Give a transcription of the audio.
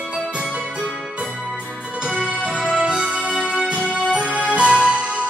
(no speech)